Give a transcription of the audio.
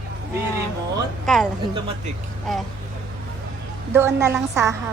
Remote. Kal. Automatic. Eh. Doon na lang sa.